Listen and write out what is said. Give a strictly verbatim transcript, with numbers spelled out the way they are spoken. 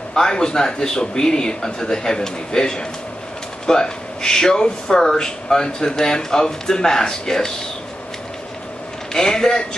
I was not disobedient unto the heavenly vision, but showed first unto them of Damascus, and at